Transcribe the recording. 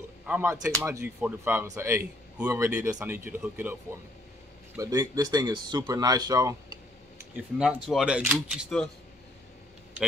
I might take my G45 and say, hey, whoever did this, I need you to hook it up for me. But this thing is super nice, y'all. If you're not into all that Gucci stuff,